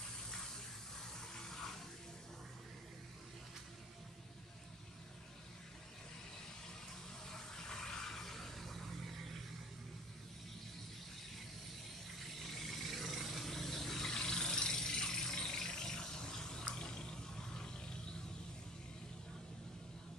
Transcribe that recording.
(no speech)